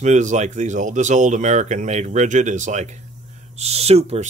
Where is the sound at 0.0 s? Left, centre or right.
Right.